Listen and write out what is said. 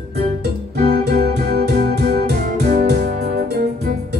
(no speech)